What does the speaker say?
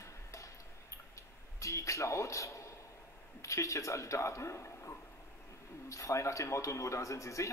Die Cloud kriegt jetzt alle Daten, frei nach dem Motto, nur da sind sie sicher.